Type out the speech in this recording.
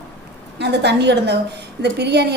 அந்த தண்ணியோட இந்த பிரியாணி.